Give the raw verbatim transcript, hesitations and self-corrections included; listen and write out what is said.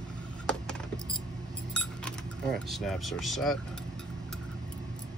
All right, snaps are set.